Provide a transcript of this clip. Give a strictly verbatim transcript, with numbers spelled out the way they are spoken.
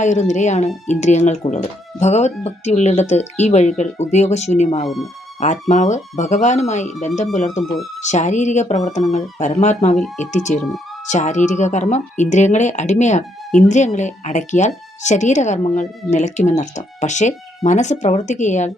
നിരയാണ് ഇന്ദ്രിയങ്ങൾക്കുള്ളത്. ഭഗവത് ഭക്തിയുള്ളിടത്ത് ഈ വഴികൾ ഉപയോഗശൂന്യമാകുന്നു. ആത്മാവ് ഭഗവാനുമായി ബന്ധം പുലർത്തുമ്പോൾ ശാരീരിക പ്രവർത്തനങ്ങൾ പരമാത്മാവിൽ എത്തിച്ചേരുന്നു. ശാരീരിക കർമ്മം ഇന്ദ്രിയങ്ങളെ അടിമയാ ഇന്ദ്രിയങ്ങളെ അടക്കിയാൽ ശരീരകർമ്മങ്ങൾ നിലയ്ക്കുമെന്നർത്ഥം. പക്ഷേ മനസ്സ് പ്രവർത്തിക്കയാൽ.